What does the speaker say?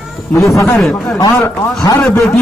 मुझे फख्र है। और हर बेटी।